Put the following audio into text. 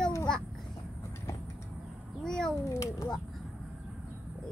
Real.